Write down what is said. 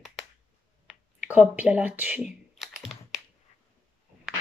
Coppia la C.